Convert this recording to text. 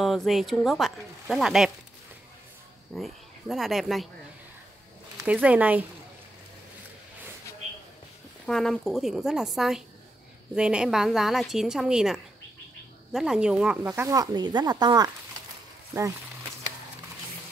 Dề trung gốc ạ, rất là đẹp. Đấy, rất là đẹp này. Cái dề này hoa năm cũ thì cũng rất là sai. Dề này em bán giá là 900.000 ạ. Rất là nhiều ngọn và các ngọn thì rất là to ạ. Đây.